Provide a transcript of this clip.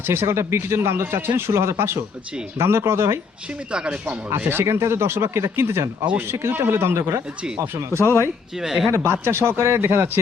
সেই ছাগলটা বিক্রির জন্য দাম দর চাচ্ছেন 16,500। জি। দাম দর করা যাবে ভাই? সীমিত আকারে কম হবে। আচ্ছা, সেখান থেকে দর্শক বা ক্রেতা কিনতে চান অবশ্যই কিছুটা হলে দাম দর করা অপশন। তো সাগর ভাই, এখানে বাচ্চা সহকারে দেখা যাচ্ছে।